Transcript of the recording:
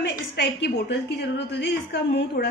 हमें इस टाइप की बोतल की ज़रूरत होती है जिसका मुंह थोड़ा